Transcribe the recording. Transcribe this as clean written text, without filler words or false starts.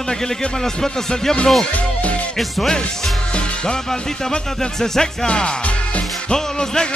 Que le queman las patas al diablo. Esto es toda la maldita banda del Ceseca. Todos los negros.